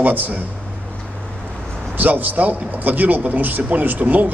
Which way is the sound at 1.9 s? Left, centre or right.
Right.